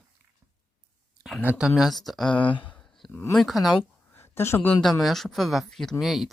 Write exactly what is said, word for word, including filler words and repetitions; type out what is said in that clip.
Natomiast e, mój kanał też ogląda moja szefowa w firmie i.